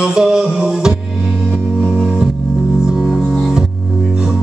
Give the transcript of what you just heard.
Away.